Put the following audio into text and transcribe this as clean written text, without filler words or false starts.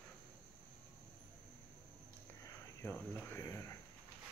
یا اللہ خیر۔